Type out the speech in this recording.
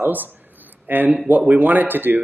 And what we wanted to do